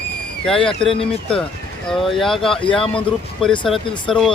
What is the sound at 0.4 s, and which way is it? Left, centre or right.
Speech, centre.